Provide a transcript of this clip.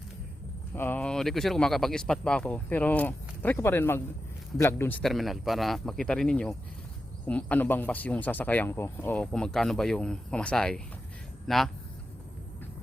Di ko sure kung makapag-spot pa ako, pero try ko pa rin mag-vlog dun sa terminal para makita rin ninyo kung ano bang bus yung sasakayan ko o kung magkano ba yung pamasahe na.